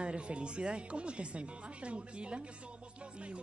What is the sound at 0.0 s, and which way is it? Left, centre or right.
A woman's voice, right.